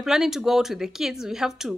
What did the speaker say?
Planning to go out with the kids, we have to